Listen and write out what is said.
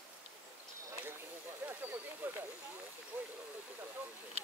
Você achou foi bem, foi bem? Foi.